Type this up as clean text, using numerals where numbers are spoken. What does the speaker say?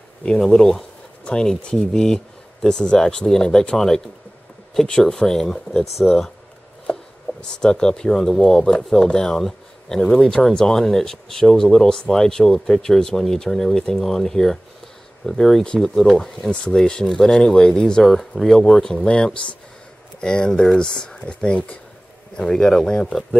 Even a little tiny TV. This is actually an electronic picture frame that's stuck up here on the wall, but it fell down. And it really turns on and it shows a little slideshow of pictures when you turn everything on here. A very cute little installation. But anyway, these are real working lamps. And there's, I think, and we got a lamp up there.